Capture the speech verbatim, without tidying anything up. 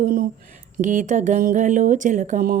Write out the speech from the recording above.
గీత గంగలో జలకమా.